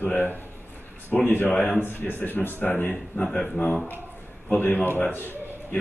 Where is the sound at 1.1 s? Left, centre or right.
Left.